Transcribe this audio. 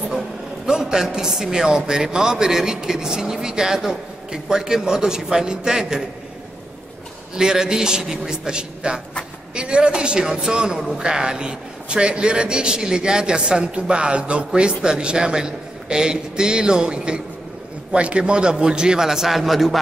Non tantissime opere, ma opere ricche di significato che in qualche modo ci fanno intendere le radici di questa città. E le radici non sono locali, cioè le radici legate a Sant'Ubaldo, questa diciamo è il telo che in qualche modo avvolgeva la salma di Ubaldo.